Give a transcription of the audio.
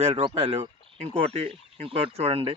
రూపాయలు. ఇంకోటి చూడండి.